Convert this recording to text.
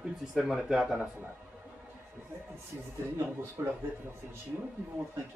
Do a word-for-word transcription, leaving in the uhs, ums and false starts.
Plus de système monétaire international. Et si les États-Unis ne remboursent pas leurs dettes, alors c'est les Chinois qui vont trinquer.